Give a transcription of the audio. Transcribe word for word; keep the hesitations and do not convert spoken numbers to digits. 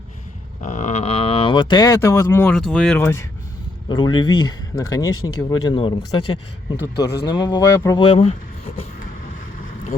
А, вот это вот может вырвать. Рульові наконечники вроде норм. Кстати, ну тут тоже з ними буває проблема.